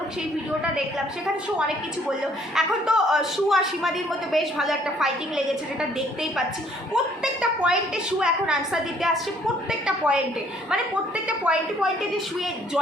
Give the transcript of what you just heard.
সেই ভিডিওটা দেখলাম, সেখানে সু অনেক কিছু বললো। এখন তো সু আর সীমাদির মধ্যে বেশ ভালো একটা ফাইটিং লেগেছে, যেটা দেখতেই পাচ্ছি। প্রত্যেকটা পয়েন্টে সু এখন আনসার দিতে আসছে, প্রত্যেকটা পয়েন্টে, মানে প্রত্যেকটা পয়েন্টে পয়েন্টে যে শুয়ে।